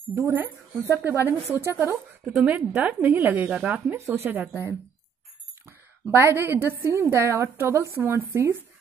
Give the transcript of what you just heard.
दूर है, उन सब के बारे में सोचा करो तो तुम्हें डर नहीं लगेगा। रात में सोचा जाता है। By day it does seem that our troubles won't cease.